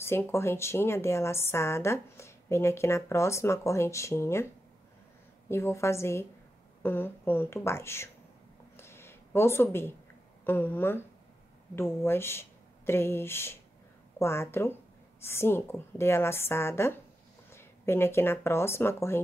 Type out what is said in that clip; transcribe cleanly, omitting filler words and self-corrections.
5 correntinhas, dei a laçada, venho aqui na próxima correntinha e vou fazer um ponto baixo. Vou subir uma, duas, três, quatro, cinco, dei a laçada, venho aqui na próxima correntinha.